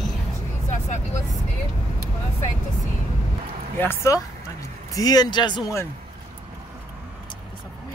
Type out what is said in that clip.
Jesus, it was a sight to see. Yeah, so a danger zone.